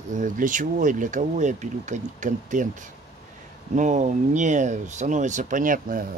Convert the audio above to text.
Для чего и для кого я пилю контент. Но мне становится понятно.